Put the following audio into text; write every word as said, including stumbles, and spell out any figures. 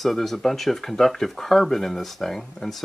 So there's a bunch of conductive carbon in this thing, and so